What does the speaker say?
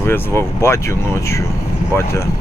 Визвав батю ночью. Батя.